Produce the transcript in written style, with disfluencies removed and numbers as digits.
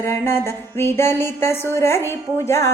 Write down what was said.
ಚರಣದ ವಿದಲಿತ ಸುರರಿ ಪೂಜಾ.